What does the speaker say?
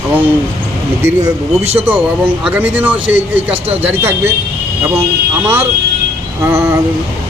এবং দীর্ঘ ভবিষ্যতেও এবং আগামী দিনেও এই কাজটা জারি থাকবে। এবং আমার।